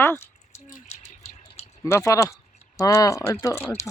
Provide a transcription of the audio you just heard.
ব্যাপার। হ্যাঁ, এই তো, এই তো।